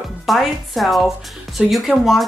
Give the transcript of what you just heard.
By itself, so you can watch.